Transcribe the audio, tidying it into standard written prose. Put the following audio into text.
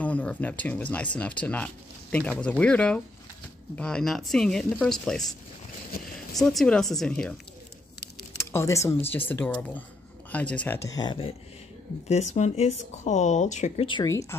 Owner of Neptune was nice enough to not think I was a weirdo by not seeing it in the first place. So let's see what else is in here. Oh, this one was just adorable. I just had to have it. This one is called Trick or Treat.